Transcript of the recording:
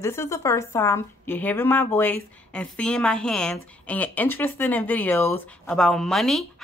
This is the first time you're hearing my voice and seeing my hands and you're interested in videos about money,